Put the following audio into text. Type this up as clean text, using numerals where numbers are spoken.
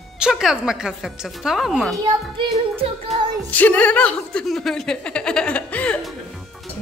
Çok az makas yapacağız, tamam mı? Yap benim çok az. Çenene ne yaptın böyle?